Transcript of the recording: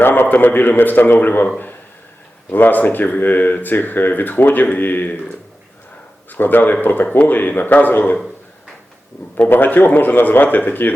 Автомобілів ми встановлювали власників цих відходів і складали протоколи і наказували. По багатьох можу назвати такі.